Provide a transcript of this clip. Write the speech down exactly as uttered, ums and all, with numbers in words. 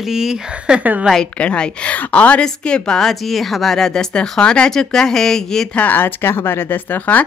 White कढ़ाई। और इसके बाद ये हमारा दस्तरखान आ चुका है। ये था आज का हमारा दस्तरखान।